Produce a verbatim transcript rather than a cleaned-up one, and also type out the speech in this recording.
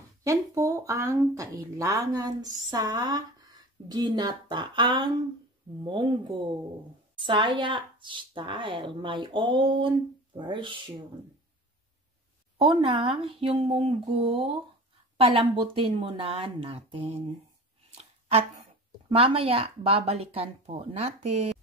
Yan po ang kailangan sa ginataang munggo. Bisaya style, my own version. Una, yung munggo, palambutin muna natin. At mamaya, babalikan po natin.